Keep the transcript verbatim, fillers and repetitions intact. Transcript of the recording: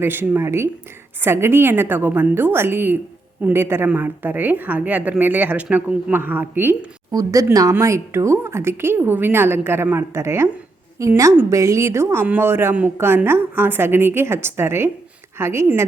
Decoration ಮಾಡಿ ಸಗಣಿಯನ್ನು ತಗೊಬಂದು ಅಲ್ಲಿ ಉಂಡೆ ಥರ ಮಾಡ್ತಾರೆ. ಹಾಗೆ ಅದರ ಮೇಲೆ ಅರಶಿನ ಕುಂಕುಮ ಹಾಕಿ ಉದ್ದದ ನಾಮ ಇಟ್ಟು ಅದಕ್ಕೆ ಹೂವಿನ ಅಲಂಕಾರ ಮಾಡ್ತಾರೆ. ಇನ್ನು ಬೆಳ್ಳಿದು ಅಮ್ಮವರ ಮುಖನ ಆ ಸಗಣಿಗೆ ಹಚ್ತಾರೆ. ಹಾಗೆ ಇನ್ನು.